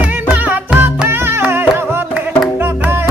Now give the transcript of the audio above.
नाचते आवते दादा।